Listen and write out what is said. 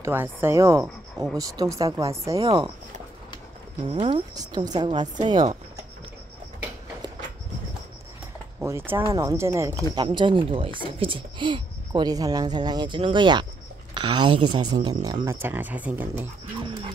또 왔어요. 오고 시똥 싸고 왔어요. 응? 시똥 싸고 왔어요. 우리 짱아는 언제나 이렇게 얌전히 누워있어. 그지? 꼬리 살랑살랑 해주는 거야. 아이고 잘생겼네. 엄마 짱아 잘생겼네.